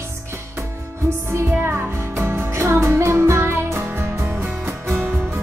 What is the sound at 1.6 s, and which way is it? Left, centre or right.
Music, right.